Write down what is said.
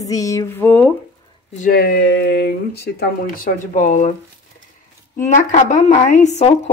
Adesivo. Gente, tá muito show de bola. Não acaba mais, socorro.